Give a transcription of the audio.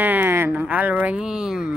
Ang Al Rahim.